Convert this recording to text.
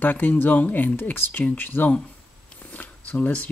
Conducting zone and exchange zone. So let's